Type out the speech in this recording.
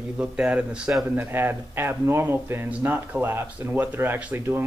You looked at and the 7 that had abnormal fins, not collapsed, and what they're actually doing.